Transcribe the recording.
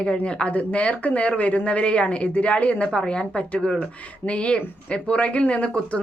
കഴിഞ്ഞാൽ അത് നേർക്ക് നേർ വരുന്നവരെയാണ് എതിരാളി എന്ന് പറയാൻ പറ്റുകയുള്ളൂ. നീ പുറകിൽ നിന്ന് കുത്തുന്ന.